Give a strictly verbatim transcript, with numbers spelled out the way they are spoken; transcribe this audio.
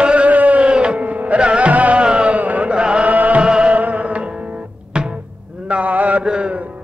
रामदास। नार।